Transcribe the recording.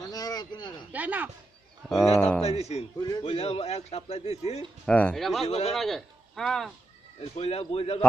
হ্যাঁ। হ্যাঁ।